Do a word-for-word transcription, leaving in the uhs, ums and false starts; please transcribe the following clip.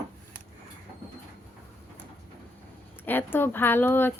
এত ভালো।